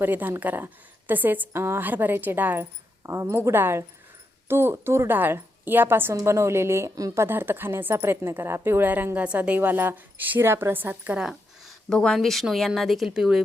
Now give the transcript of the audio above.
परिधान करा. तसेच हरभऱ्याची डाळ, मूग डाळ, तूर डाळ यापासून बनवलेले पदार्थ खाण्याचा प्रयत्न करा. पिवळ्या रंगाचा देवाला शिरा प्रसाद करा. भगवान विष्णू यांना देखील पिवळे.